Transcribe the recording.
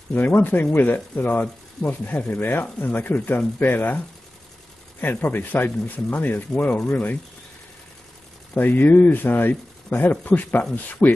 There's only one thing with it that I wasn't happy about, and they could have done better, and it probably saved them some money as well, really. They had a push button switch.